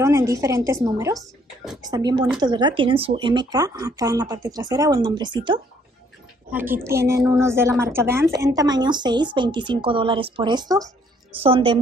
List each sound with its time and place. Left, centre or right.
0.0 s a woman's voice: centre
7.1 s a woman's voice: centre